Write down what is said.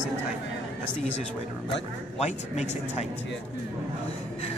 It tight. That's the easiest way to remember. What? White makes it tight. Yeah.